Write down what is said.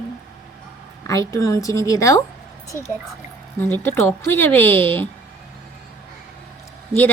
আর একটু নুন চিনি দিয়ে দাও। ঠিক আছে। নাহলে তো টক হয়ে যাবে। দিয়ে।